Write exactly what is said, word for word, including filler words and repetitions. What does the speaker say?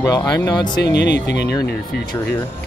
Well, I'm not seeing anything in your near future here.